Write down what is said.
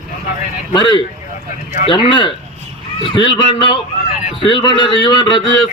మరి ఎమ్నే steel plant యొక్క even రద్దు చేసి.